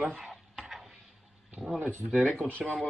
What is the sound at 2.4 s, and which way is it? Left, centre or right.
Speech, left.